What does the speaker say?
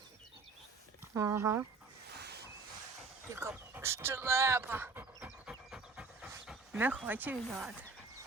Ага. Яка щелепа. Не хоче віддавати.